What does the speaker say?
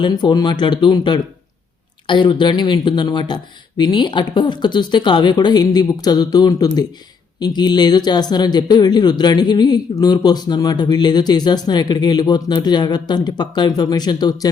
అని ఫోన్ మాట్లాడుతూ ఉంటాడు. అది రుద్రాణి వింటుందనమాట. విని అటు పక్క చూస్తే కావ్య కూడా హిందీ బుక్ చదువుతూ ఉంటుంది. ఇంక వీళ్ళు ఏదో చేస్తున్నారని చెప్పి వెళ్ళి రుద్రాణికి నూరు పోస్తుంది అనమాట. వీళ్ళు ఏదో చేసేస్తున్నారు, ఎక్కడికి వెళ్ళిపోతున్నారు, జాగ్రత్త అంటే పక్కా ఇన్ఫర్మేషన్తో వచ్చాను.